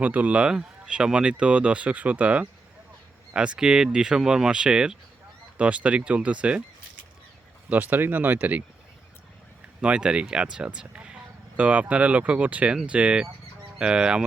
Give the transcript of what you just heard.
রহমতুল্লাহ। সম্মানিত দর্শক শ্রোতা, আজকে ডিসেম্বর মাসের 10 তারিখ চলতেছে। 10 তারিখ না 9 তারিখ? 9 তারিখ, আচ্ছা আচ্ছা। তো আপনারা লক্ষ্য করছেন যে।